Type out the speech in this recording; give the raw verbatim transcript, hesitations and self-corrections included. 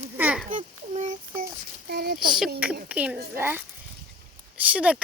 Ha. Kırmızıları Şu toplayın. Kıpkırmızı. Şu da.